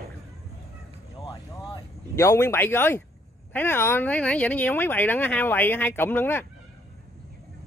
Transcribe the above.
Vô nguyên bầy rồi. Thấy nó thấy nãy giờ nó nhiều mấy bầy đang hai bầy hai cụm luôn đó.